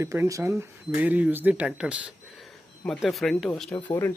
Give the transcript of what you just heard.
Depends on where you use the tractors. ಮತ್ತು front ಅಷ್ಟೇ, 4 into.